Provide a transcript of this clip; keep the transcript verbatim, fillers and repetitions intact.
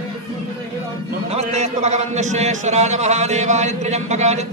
నమస్తేస్తు భగవన్ విశ్వేశ్వరాయ మహాదేవాయ త్ర్యంబకాయ.